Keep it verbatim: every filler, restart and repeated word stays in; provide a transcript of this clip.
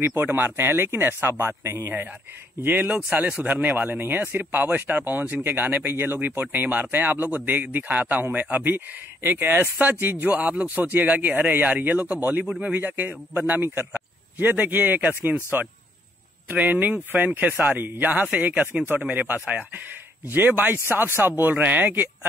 Report मारते हैं, लेकिन ऐसा बात नहीं है यार, ये लोग साले सुधरने वाले नहीं है। सिर्फ पावर स्टार पवन सिंह के गाने पे ये लोग रिपोर्ट नहीं मारते हैं। आप लोग को दिखाता हूं मैं अभी एक ऐसा चीज जो आप लोग सोचिएगा कि अरे यार ये लोग तो बॉलीवुड में भी जाके बदनामी कर रहा है। ये देखिए एक screenshot, trending fan Khesari, यहाँ से एक स्क्रीनशॉट मेरे पास आया। ये भाई साफ साफ बोल रहे हैं कि।